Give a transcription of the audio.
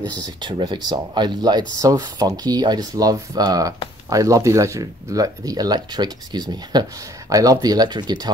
This is a terrific song. It's so funky. I just love. I love the electric. Excuse me. I love the electric guitar.